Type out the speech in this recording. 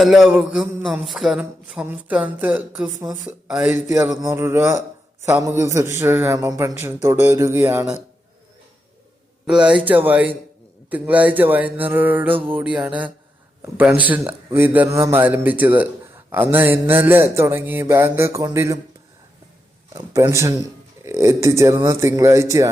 എല്ലാവർക്കും നമസ്കാരം. സംസ്ഥാനത്ത് ക്രിസ്മസ് 1600 രൂപ സാമൂഹ്യ സുരക്ഷാ ക്ഷേമ പെൻഷൻ തുടരുകയാണ്. തിങ്കളാഴ്ച വൈകുന്നേരത്തോടു കൂടിയാണ് പെൻഷൻ വിതരണം ആരംഭിച്ചത്. അന്ന് ഇന്നലെ തുടങ്ങി ബാങ്ക് അക്കൗണ്ടിലും പെൻഷൻ എത്തിച്ചേർന്ന തിങ്കളാഴ്ചയാണ്.